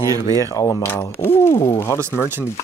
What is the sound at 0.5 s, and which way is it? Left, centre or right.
Speech, left.